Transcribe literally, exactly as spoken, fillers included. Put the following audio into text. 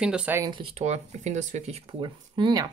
Finde das eigentlich toll. Ich finde das wirklich cool. Ja.